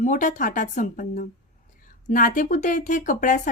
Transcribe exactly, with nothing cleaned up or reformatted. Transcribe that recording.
मोठ्या थाटात संपन्न. नातेपुते येथे कपड्यासाठी.